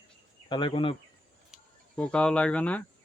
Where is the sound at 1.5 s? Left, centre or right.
Centre.